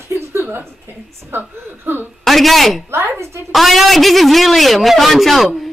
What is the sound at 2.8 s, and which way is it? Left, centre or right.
Speech, right.